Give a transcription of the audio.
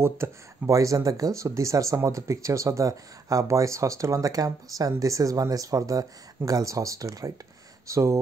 Both boys and the girls. So these are some of the pictures of the boys hostel on the campus, and this is one is for the girls hostel, right? So.